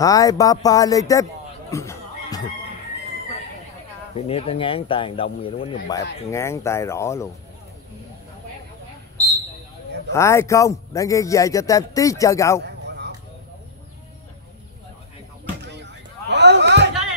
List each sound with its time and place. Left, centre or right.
0.0 s speech: centre
1.7 s music: centre
4.1 s speech: centre
10.1 s speech: centre
12.6 s bow-wow: right
15.7 s a sound: right